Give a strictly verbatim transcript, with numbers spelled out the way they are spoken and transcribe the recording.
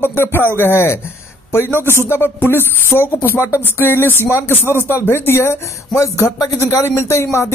फरार हो गए हैं। परिजनों की सूचना पर पुलिस शव को पोस्टमार्टम के लिए सीवान के सदर अस्पताल भेज दिया है। वहीं इस घटना की जानकारी मिलते ही महादेव।